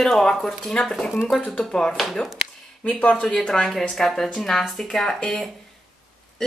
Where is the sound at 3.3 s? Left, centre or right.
Centre.